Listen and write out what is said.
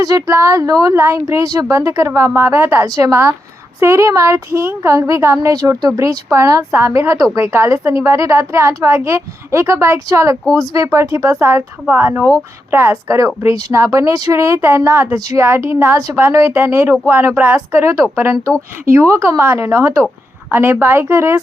જેટલા લો lying bridge બંધ કરવામાં આવ્યા હતા, જેમાં શેરીમાળથી કંગવી ગામને જોડતો બ્રિજ પણ સામેલ હતો. ગઈકાલે શનિવારે રાત્રે 8 વાગ્યે એક બાઇક ચાલક કોઝવે પરથી પસાર થવાનો પ્રયાસ કર્યો. બ્રિજના બંને છેડે તૈનાત જીઆરડીના જવાનોએ તેને રોકવાનો પ્રયાસ કર્યો હતો, પરંતુ યુવક માન્યો ન હતો અને બાઇક રેસ.